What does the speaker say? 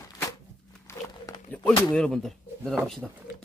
올리고 여러분들 내려갑시다.